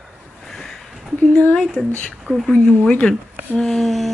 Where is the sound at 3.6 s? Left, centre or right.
Centre.